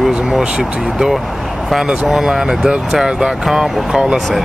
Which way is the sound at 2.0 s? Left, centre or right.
Centre.